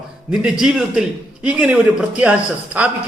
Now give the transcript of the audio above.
നിന്റെ ജീവിതത്തിൽ ഇങ്ങനെ ഒരു പ്രത്യാശ സ്ഥാപിക്കണം.